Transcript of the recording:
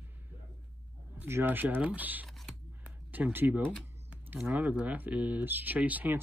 Josh Adams, Tim Tebow, and our autograph is Chase Hansen.